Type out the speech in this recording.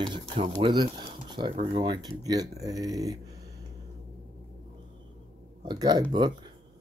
Things that come with it. Looks like we're going to get a guidebook.